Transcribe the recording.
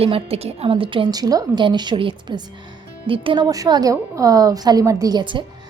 শালিমার থেকে আমাদের ট্রেন ছিল জ্ঞানেশ্বরী এক্সপ্রেস। দীপ্তেন অবশ্য আগেও শালিমার দিয়ে গেছে।